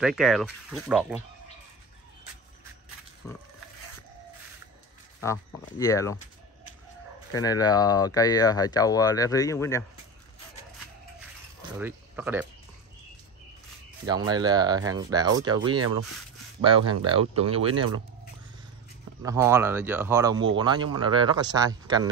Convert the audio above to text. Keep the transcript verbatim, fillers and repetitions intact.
Trái kè luôn, rút đọt luôn. À, về luôn. Cây này là cây Hải Châu lá rí nha quý anh em. Rí rất là đẹp. Dòng này là hàng đảo cho quý anh em luôn, bao hàng đảo chuẩn cho quý anh em luôn. Nó ho là giờ ho đầu mùa của nó nhưng mà nó ra rất là sai cành.